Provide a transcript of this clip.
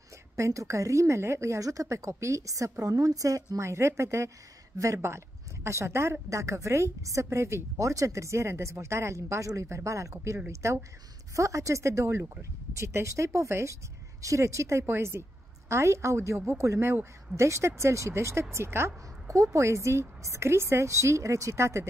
Pentru că rimele îi ajută pe copii să pronunțe mai repede verbal. Așadar, dacă vrei să previi orice întârziere în dezvoltarea limbajului verbal al copilului tău, fă aceste două lucruri. Citește-i povești și recită-i poezii. Ai audiobook-ul meu Deștepțel și Deștepțica cu poezii scrise și recitate de